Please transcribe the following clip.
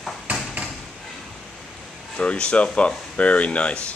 Throw yourself up. Very nice.